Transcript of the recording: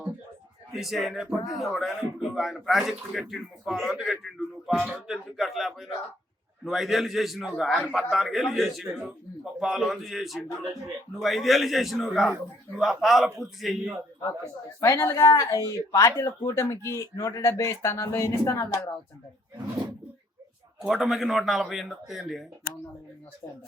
తీసేయలేకపోతే ఎవడైనా ఇప్పుడు ఆయన ప్రాజెక్టు కట్టిండు, 30 వంతు కట్టిండు, నువ్వు పాల వంతు ఎందుకు కట్టలేకపోయినావు? నువ్వు 5 ఏళ్ళు చేసినావుగా, ఆయన 14 ఏళ్ళు చేసిండు, 30 వంతు చేసిండు, నువ్వు 5 ఏళ్ళు చేసినావుగా, నువ్వు ఆ పాల పూర్తి చెయ్యి. ఓకే, ఫైనల్ గా ఈ పార్టీల కూటమికి 170 స్థానాల్లో ఎన్ని స్థానాల దాకా రావచ్చు అంటారు? కూటమికి 148 వస్తాయండి. 148 వస్తాయంటారు.